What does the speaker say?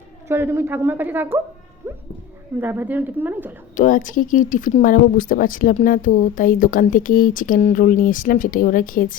চলো তুমি ঠাকুমার কাছে থাকো, দাদা জন্য টিফিন বানাই, চলো। তো আজকে কি টিফিন বানাবো বুঝতে পারছিলাম না, তো তাই দোকান থেকেই চিকেন রোল নিয়ে এসেছিলাম, সেটাই ওরা খেয়েছে।